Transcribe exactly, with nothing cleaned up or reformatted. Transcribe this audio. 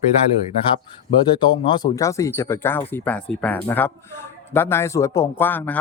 ไปได้เลยนะครับ เบอร์โดยตรงเนาะ ศูนย์ เก้า สี่ เจ็ด แปด เก้า สี่ แปด สี่ แปด นะครับ ด้านในสวยโปร่งกว้างนะครับ